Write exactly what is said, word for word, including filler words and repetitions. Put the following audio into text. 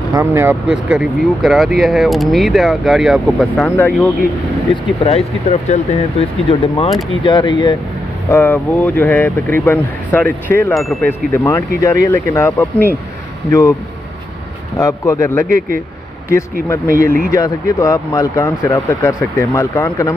हमने आपको इसका रिव्यू करा दिया है। उम्मीद है गाड़ी आपको पसंद आई होगी। इसकी प्राइस की तरफ चलते हैं तो इसकी जो डिमांड की जा रही है वो जो है तकरीबन साढ़े छः लाख रुपए इसकी डिमांड की जा रही है। लेकिन आप अपनी जो आपको अगर लगे कि किस कीमत में ये ली जा सकती है तो आप मालकान से राब्ता कर सकते हैं। मालकान का नंबर।